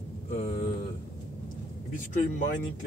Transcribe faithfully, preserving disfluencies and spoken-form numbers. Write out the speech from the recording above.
Ee, Bitcoin mining.